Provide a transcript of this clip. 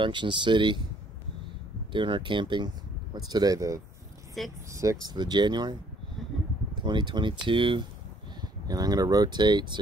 Junction City, doing our camping. What's today, the 6th of January, 2022. And I'm going to rotate so